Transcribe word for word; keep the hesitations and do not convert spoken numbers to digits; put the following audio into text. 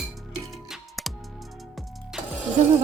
Заливаємо.